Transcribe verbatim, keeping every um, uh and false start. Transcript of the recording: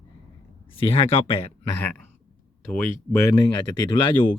สี่ห้าเก้าแปด นะฮะ โทรอีกเบอร์หนึ่งอาจจะติดธุระอยู่